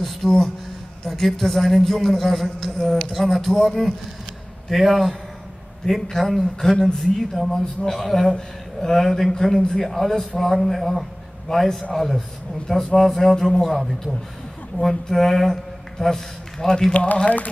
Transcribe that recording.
Du, da gibt es einen jungen Dramaturgen, den können Sie damals noch, den können Sie alles fragen, er weiß alles. Und das war Sergio Morabito. Und das war die Wahrheit.